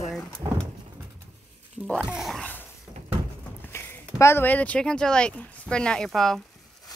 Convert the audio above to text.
Word. Blah. By the way, the chickens are like spreading out your paw.